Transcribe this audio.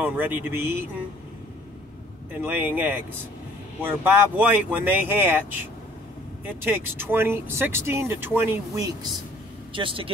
Ready to be eaten and laying eggs. Where bobwhite, when they hatch, it takes 16 to 20 weeks just to get.